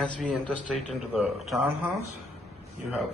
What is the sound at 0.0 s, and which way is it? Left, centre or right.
A man's voice, centre.